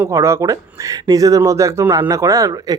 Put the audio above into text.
ঘরোয়া করে নিজেদের মধ্যে একদম রান্না করা। আর।